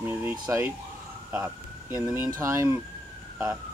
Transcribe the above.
Community site. In the meantime,